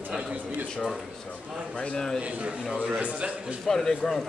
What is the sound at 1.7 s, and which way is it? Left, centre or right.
Speech, left.